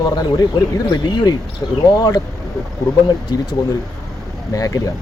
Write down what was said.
പറഞ്ഞാൽ ഇതൊരു വലിയൊരു ഒരുപാട് കുടുംബങ്ങൾ ജീവിച്ചു പോകുന്നൊരു മേഖലയാണ്.